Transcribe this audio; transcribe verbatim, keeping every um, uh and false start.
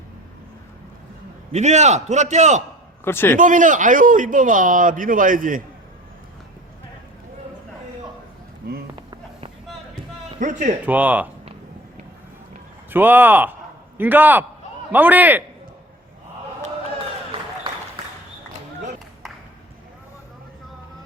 민우야, 돌아 뛰어. 그렇지. 이범이는 아유, 이범아, 민우 봐야지. 음. 그렇지. 좋아. 좋아. 인갑! 마무리!